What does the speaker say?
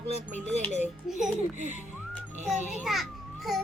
เลิกไปเรื่อยเลย คือพี่ค่ะคือ